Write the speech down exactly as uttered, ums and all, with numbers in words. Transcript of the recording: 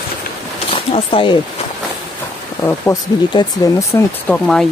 Asta e. Posibilitățile nu sunt tocmai.